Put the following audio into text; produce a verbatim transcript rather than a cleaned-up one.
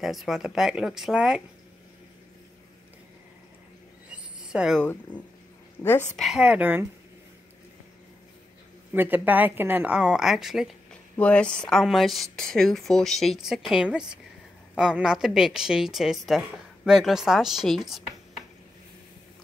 That's what the back looks like. So this pattern with the backing and all actually was almost two full sheets of canvas. Um, not the big sheets, it's the regular size sheets.